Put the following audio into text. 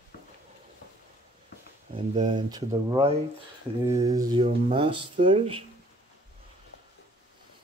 And then to the right is your master.